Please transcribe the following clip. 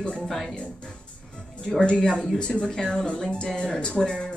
People can find you. Or do you have a YouTube account or LinkedIn or Twitter?